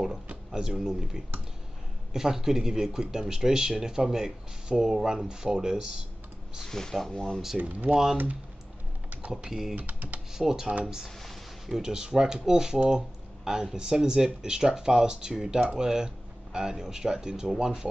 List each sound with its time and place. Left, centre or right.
0.5 s speech: centre
6.7 s speech: centre
7.5 s speech: right
9.5 s speech: centre
9.8 s speech: right
10.3 s speech: centre